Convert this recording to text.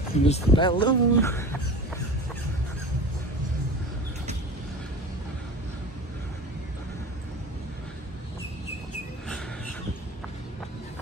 Here's the balloon.